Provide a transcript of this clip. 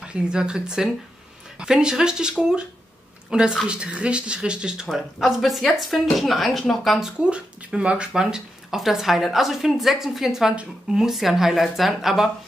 Ach, Lisa kriegt's hin. Finde ich richtig gut. Und das riecht richtig, richtig toll. Also bis jetzt finde ich ihn eigentlich noch ganz gut. Ich bin mal gespannt auf das Highlight. Also ich finde 6 und 24 muss ja ein Highlight sein, aber